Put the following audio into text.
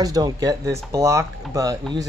Don't get this block, but we use